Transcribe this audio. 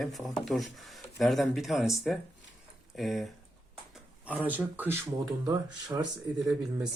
Faktörlerden bir tanesi de aracı kış modunda şarj edilebilmesi.